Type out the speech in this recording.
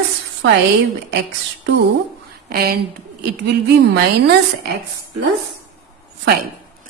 5x2 and it will be minus x plus 5.